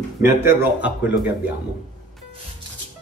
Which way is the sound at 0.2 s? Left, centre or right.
Centre.